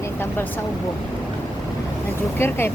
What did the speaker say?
Tambal sa ubo. Na joker kay.